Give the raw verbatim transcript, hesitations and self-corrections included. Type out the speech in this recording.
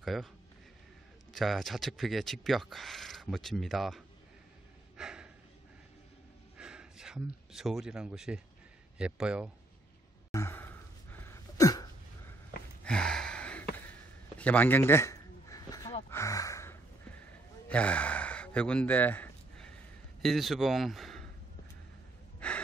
자, 좌측벽의 직벽 멋집니다. 참 서울이란 곳이 예뻐요. 이게 만경대. 야, 백운대, 인수봉.